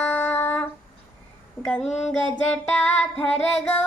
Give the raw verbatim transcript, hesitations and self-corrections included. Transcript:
ಗಂಗಜಟಾಧರ.